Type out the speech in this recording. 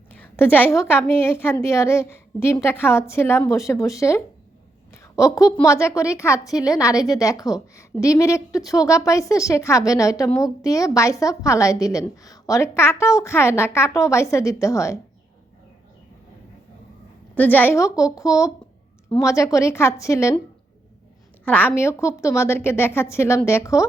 তো যাই হোক, আমি এখান দিয়ে আরে ডিমটা খাওয়াচ্ছিলাম বসে বসে, ও খুব মজা করে খাচ্ছিলেন। আর এই যে দেখো, ডিমের একটু ছোগা পাইছে, সে খাবে না, ওইটা মুখ দিয়ে বাইসা ফালাই দিলেন। ওরে কাটাও খায় না, কাটাও বাইসা দিতে হয়। তো যাই হোক, ও খুব মজা করে খাচ্ছিলেন আর আমিও খুব তোমাদেরকে দেখাচ্ছিলাম, দেখো।